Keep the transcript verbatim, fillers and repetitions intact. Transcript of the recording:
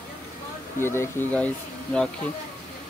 ये देखिए गाइस राखी।